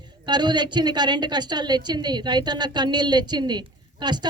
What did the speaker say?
కరువు తెచ్చింది, కరెంటు కష్టాలు తెచ్చింది, రైతన్న కన్నీళ్ళు తెచ్చింది. కష్టాలు.